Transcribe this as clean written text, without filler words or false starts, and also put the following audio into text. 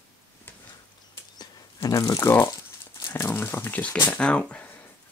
And then we've got, hang on if I can just get it out.